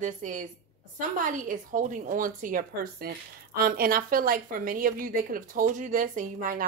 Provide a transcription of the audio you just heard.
This is somebody is holding on to your person. And I feel like for many of you, they could have told you this and you might not.